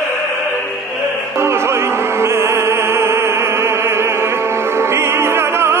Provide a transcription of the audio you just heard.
In me.